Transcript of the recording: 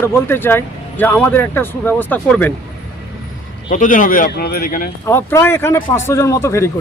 বলতে চাই যে আমাদের একটা সুব্যবস্থা করবেন। কতজন হবে আপনাদের এখানে? আমার প্রায় এখানে 500 জন মতো ফেরি করি।